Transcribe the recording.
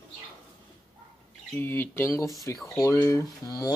Y tengo frijol.